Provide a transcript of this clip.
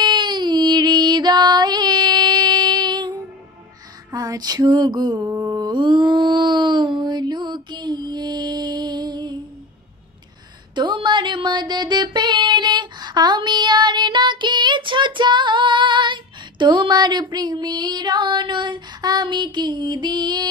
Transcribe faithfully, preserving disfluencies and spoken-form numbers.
হৃদয়ে আছো গো লুকিয়ে। তোমার মদদ পেলে আমি আর না কিছু চাই, তোমার প্রেমের অনল আমি কি দিয়ে।